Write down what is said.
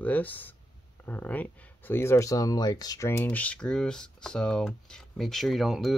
This. All right, so these are some like strange screws, so make sure you don't lose.